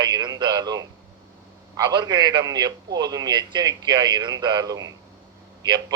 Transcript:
இருந்தாலும், அவர்களிடம் எப்போதும் எச்சரிக்கையாய் இருந்தாலும்,